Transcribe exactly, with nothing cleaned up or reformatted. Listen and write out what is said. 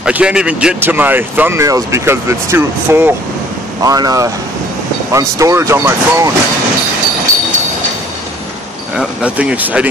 I can't even get to my thumbnails because it's too full on, uh, on storage on my phone. Uh, nothing exciting.